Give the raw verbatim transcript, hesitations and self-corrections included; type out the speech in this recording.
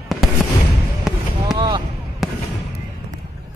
Oh.